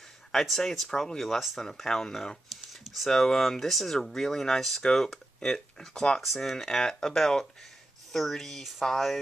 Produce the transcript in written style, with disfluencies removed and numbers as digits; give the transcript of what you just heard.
I'd say it's probably less than a pound though. So this is a really nice scope. It clocks in at about 35.